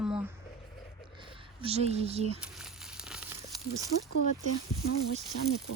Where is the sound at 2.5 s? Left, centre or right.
Centre.